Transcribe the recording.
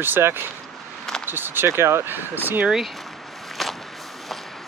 A sec, just to check out the scenery.